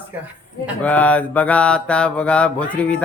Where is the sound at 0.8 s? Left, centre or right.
Centre.